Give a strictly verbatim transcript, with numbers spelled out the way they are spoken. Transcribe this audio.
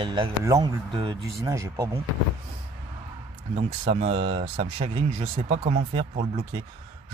L'angle d'usinage est pas bon. Donc ça me, ça me chagrine. Je sais pas comment faire pour le bloquer.